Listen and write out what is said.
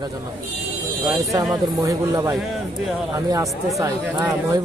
জন্য। রয়েছে আমাদের মহিবুল্লাহ ভাই, আমি আসতে চাই। হ্যাঁ।